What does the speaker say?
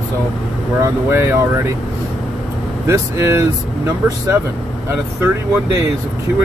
So we're on the way already. This is number 7 out of 31 days of Q.